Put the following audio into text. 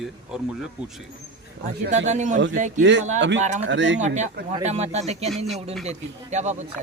और मुझे पूछिए. अजितदादांनी म्हटलंय की मला बारामतीत मोठ्या मोठ्या मताधिक्याने निवडून देतील, त्याबाबत काय?